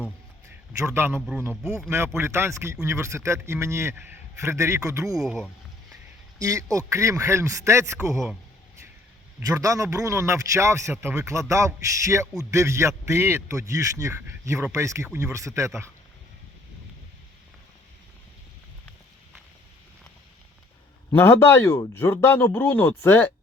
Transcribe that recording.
Джордано Бруно був Неаполітанський університет імені Фредеріко II. І окрім Хельмстедського, Джордано Бруно навчався та викладав ще у 9 тодішніх європейських університетах. Нагадаю, Джордано Бруно – це